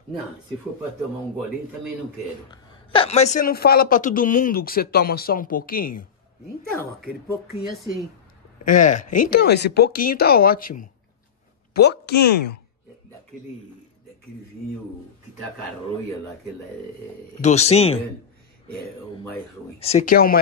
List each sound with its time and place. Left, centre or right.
2.5 s a woman's voice: centre
7.7 s a woman's voice: centre
8.6 s a woman's voice: left
17.4 s a woman's voice: left
19.8 s a woman's voice: left